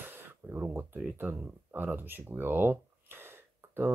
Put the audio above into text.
이런 것들 일단 알아두시고요. 그